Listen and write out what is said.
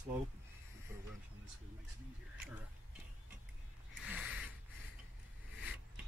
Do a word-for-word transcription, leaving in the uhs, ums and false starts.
Slope. Put a wrench on this because it makes it easier. Or,